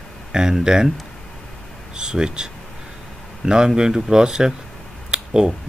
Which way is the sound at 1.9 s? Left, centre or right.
Centre.